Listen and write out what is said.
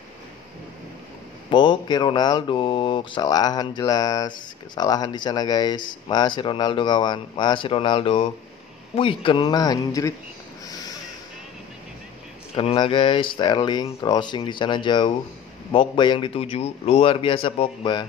Oke, Ronaldo, kesalahan jelas, kesalahan di sana guys. Masih Ronaldo kawan, masih Ronaldo. Wih, kena anjrit. Kena guys, Sterling crossing di sana jauh. Pogba yang dituju, luar biasa Pogba.